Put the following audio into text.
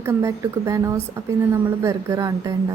Welcome back to Cubanos. അപ്പോൾ ഇന്ന് നമ്മൾ ബർഗറാണ് കേട്ടോ.